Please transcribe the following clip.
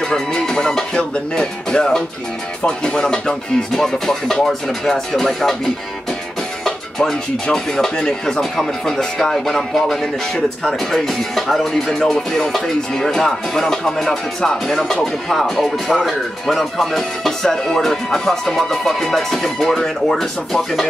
Meat when I'm killing it. Yeah. Funky. Funky when I'm donkeys. Motherfucking bars in a basket like I be bungee jumping up in it, cause I'm coming from the sky. When I'm balling in this shit, it's kinda crazy. I don't even know if they don't faze me or not, but I'm coming up the top, man, I'm talking pop. Oh, it's order. When I'm coming, he said order. I crossed the motherfucking Mexican border and order some fucking